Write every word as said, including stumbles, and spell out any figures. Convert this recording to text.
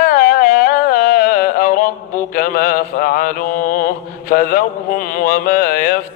ربك ما فعلوه فذرهم وما يفترون.